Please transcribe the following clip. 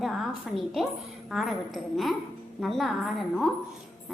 Of பண்ணிவிட்டு ஆற விட்டுருங்க. நல்லா ஆறணும்.